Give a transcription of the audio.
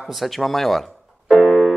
Com sétima maior.